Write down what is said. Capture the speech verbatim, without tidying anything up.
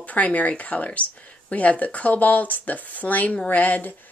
Primary colors. We have the cobalt, the flame red,